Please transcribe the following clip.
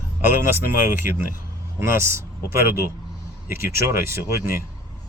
Але у нас немає вихідних. У нас попереду, як і вчора, і сьогодні,